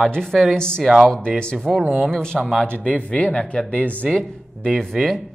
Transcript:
A diferencial desse volume, eu vou chamar de dV, né, que é dz dV.